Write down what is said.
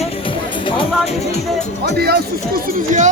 Allah'ın izniyle. Hadi ya, suskunsunuz ya.